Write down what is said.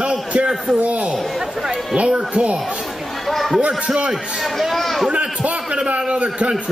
Health care for all, lower cost, more choice. We're not talking about other countries.